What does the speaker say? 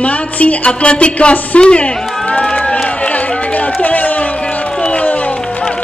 Domácí atlety Kvasiny. Gratuluju, gratuluju.